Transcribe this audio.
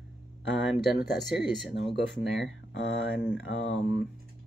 I'm done with that series, and then we'll go from there on.